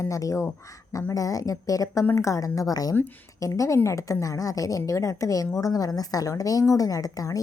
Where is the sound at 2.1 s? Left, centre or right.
Left.